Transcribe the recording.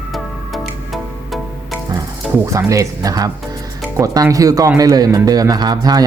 ผูกสำเร็จนะครับ กดตั้งชื่อกล้องได้เลยเหมือนเดิมนะครับ ถ้า